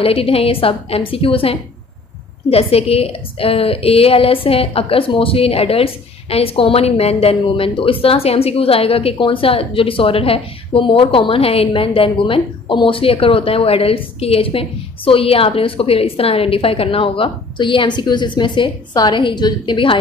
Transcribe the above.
Highlighted हैं ये सब MCQs हैं, जैसे कि ALS है, occurs mostly in adults and is common in men than women। तो इस तरह से MCQs आएगा कि कौन सा जो डिसऑर्डर है वो मोर कॉमन है इन man then women और मोस्टली अकर होता है वो एडल्ट्स की एज में। सो ये आपने उसको फिर इस तरह आइडेंटिफाई करना होगा। तो ये MCQs इसमें से सारे ही जो जितने भी।